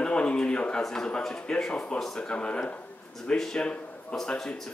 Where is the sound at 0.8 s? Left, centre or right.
Centre.